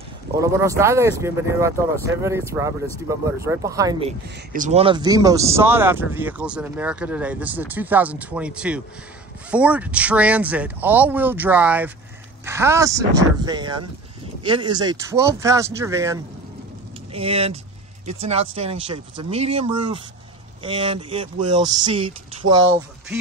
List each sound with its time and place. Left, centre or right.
0.4 s speech: centre